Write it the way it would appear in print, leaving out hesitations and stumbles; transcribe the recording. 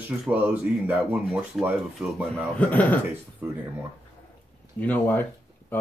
Just while I was eating that one, more saliva filled my mouth and I couldn't taste the food anymore. You know why?